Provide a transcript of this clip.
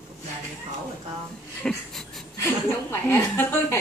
Cuộc đời này khổ rồi con. Giống mẹ.